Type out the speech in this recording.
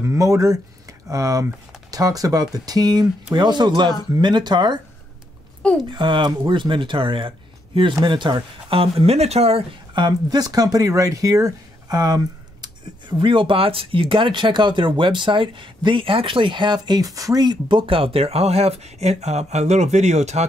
Motor. Talks about the team. We also love Minitar. Where's Minitar at? Here's Minitar. Minitar, this company right here, RioBotz, you got to check out their website. They actually have a free book out there. I'll have a little video talking.